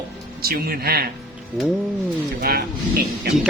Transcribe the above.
ชิว15,000 โอ้ ถือว่าเก่ง จี